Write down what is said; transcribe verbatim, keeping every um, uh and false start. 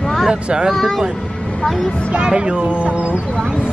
Look, Sarah, big one. Are you scared? Hello.